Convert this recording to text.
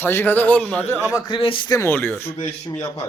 Tajika'da olmadı ama Krivensis'te mi oluyor? Su değişimi yapar.